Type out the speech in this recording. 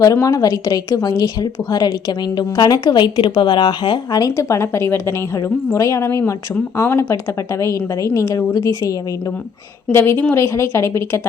வருமான வரித்துறைக்கு வங்கிகள் புகார் அளிக்க வேண்டும். கணக்கு வைத்திருப்பவராக அனைத்து பண பரிவர்த்தனைகளும் முறையானவை மற்றும் ஆவணப்படுத்தப்பட்டவை என்பதை நீங்கள் உறுதி செய்ய வேண்டும். இந்த விதிமுறைகளை கடைபிடிக்க.